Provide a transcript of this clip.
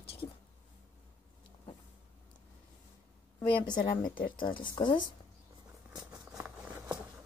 Chiquita. Bueno, voy a empezar a meter todas las cosas.